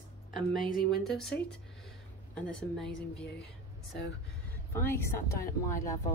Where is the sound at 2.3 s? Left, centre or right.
Centre.